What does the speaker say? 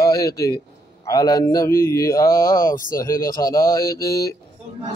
على النبي أفصح الخلائق.